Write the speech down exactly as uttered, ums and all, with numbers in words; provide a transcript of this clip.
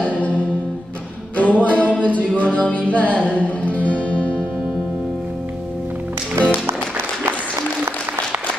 Au royaume du bonhomme hiver.